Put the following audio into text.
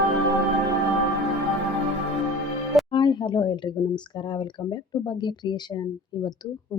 Hi, hello, ಎಲ್ರಿಗೂ ನಮಸ್ಕಾರ. Welcome back to Bhagya Creation. ಇವತ್ತು.